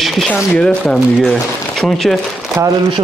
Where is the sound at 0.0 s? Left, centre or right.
Centre.